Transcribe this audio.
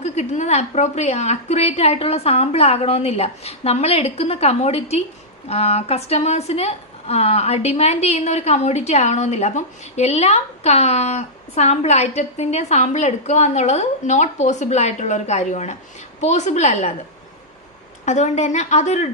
കിട്ടുന്നത് അക്യുറേറ്റ് ആയിട്ടുള്ള സാമ്പിൾ ആകണമെന്നില്ല. നമ്മൾ എടുക്കുന്ന കമോഡിറ്റി കസ്റ്റമേഴ്സിന് ഡിമാൻഡ് ചെയ്യുന്ന ഒരു കമോഡിറ്റി ആകണമെന്നില്ല. അപ്പം എല്ലാ സാമ്പിൾ ഐറ്റത്തിന്റെ സാമ്പിൾ എടുക്കുക എന്നുള്ളത് not possible ആയിട്ടുള്ള ഒരു കാര്യമാണ്, പോസിബിൾ അല്ല അത്. അതുകൊണ്ട് തന്നെ അതൊരു.